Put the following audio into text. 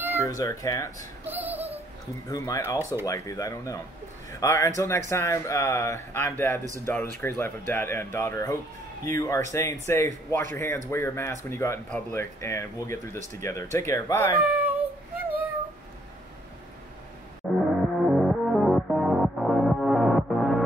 Here's our cat, who might also like these. I don't know. All right, until next time, I'm Dad. This is Daughter's Crazy Life of Dad and Daughter. I hope you are staying safe. Wash your hands, wear your mask when you go out in public, and we'll get through this together. Take care. Bye. Bye. Meow, meow.